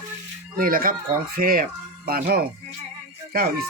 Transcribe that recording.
นี่แหละครับของแซ่บบ้านเฮา ชาวอี